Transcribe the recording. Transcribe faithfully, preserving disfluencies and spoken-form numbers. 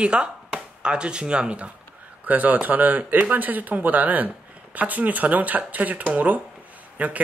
가 아주 중요합니다. 그래서 저는 일반 채집통보다는 파충류 전용 차, 채집통으로 이렇게.